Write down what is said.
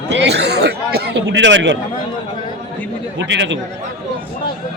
বুটিটা বাইর কর, বুটিটা দেবো।